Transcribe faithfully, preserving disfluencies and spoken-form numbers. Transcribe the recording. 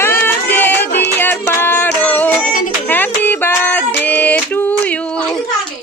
Birthday dear Paro, happy birthday to you.